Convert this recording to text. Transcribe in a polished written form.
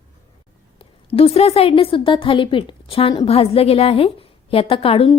दुसऱ्या साईडने सुद्धा थालीपीठ छान भाजलं गेलं आहे. हे आता काढून.